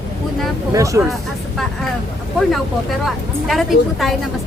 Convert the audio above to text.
Una po, Measures. For now po, pero darating po tayo na mas